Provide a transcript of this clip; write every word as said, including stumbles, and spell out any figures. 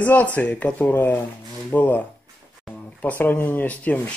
Которая была по сравнению с тем,